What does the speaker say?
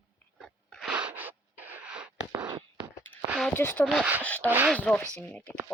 Ну, ці штани зовсім не підходять.